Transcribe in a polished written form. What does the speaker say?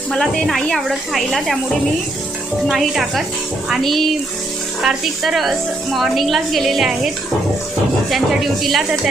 मला ते नाही आवडत खायला, त्यामुळे मी नाही टाकत. आणि कार्तिक तर मॉर्निंगलाच गेलेले आहेत त्यांच्या ड्युटीला, तर.